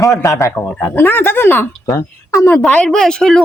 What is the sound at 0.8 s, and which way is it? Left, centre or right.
Speech, left.